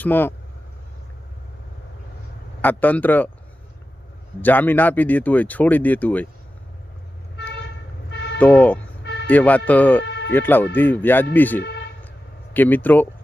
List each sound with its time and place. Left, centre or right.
0.0 s speech: centre
2.6 s speech: centre
4.4 s speech: centre
8.1 s vehicle: left
8.4 s speech: centre
10.0 s a sound: left
10.3 s speech: centre